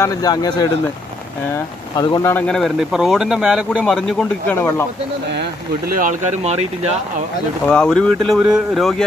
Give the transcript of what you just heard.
അങ്ങേ സൈഡിൽ നിന്ന്. അതുകൊണ്ടാണ് അങ്ങനെ വരുന്നത്. ഇപ്പൊ റോഡിന്റെ മേലെ കൂടി മറിഞ്ഞുകൊണ്ടിരിക്കുകയാണ് വെള്ളം. വീട്ടിൽ ആൾക്കാർ മാറിയിട്ടില്ല. ഒരു വീട്ടിൽ ഒരു രോഗിയായി.